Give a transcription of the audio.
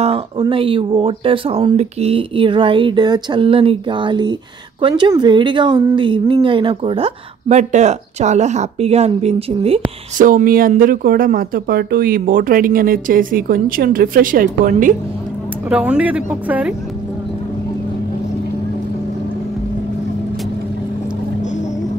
ఉన్న ఈ వాటర్ సౌండ్కి, ఈ రైడ్, చల్లని గాలి, కొంచెం వేడిగా ఉంది ఈవినింగ్ అయినా కూడా, బట్ చాలా హ్యాపీగా అనిపించింది. సో మీ అందరూ కూడా మాతో పాటు ఈ బోట్ రైడింగ్ అనేది చేసి కొంచెం రిఫ్రెష్ అయిపోండి. రౌండ్గా తిప్పు ఒకసారి.